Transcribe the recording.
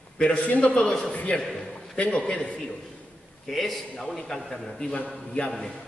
Pero siendo todo eso cierto, tengo que deciros que es la única alternativa viable.